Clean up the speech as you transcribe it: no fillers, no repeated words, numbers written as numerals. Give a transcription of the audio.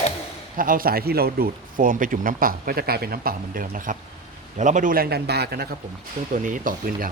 ถ้าเอาสายที่เราดูดโฟมไปจุ่มน้ำเปล่าก็จะกลายเป็นน้ำเปล่าเหมือนเดิมนะครับ เดี๋ยวเรามาดูแรงดันบาร์กันนะครับผมเครื่องตัวนี้ต่อปืนยาว